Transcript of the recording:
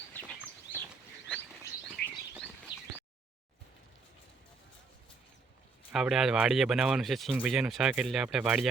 આપણે આજ વાડીએ બનાવવાનું છે સિંગ ભજીયાનું શાક, એટલે આપણે વાડીએ.